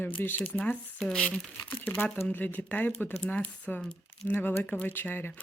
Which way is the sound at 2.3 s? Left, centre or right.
Left.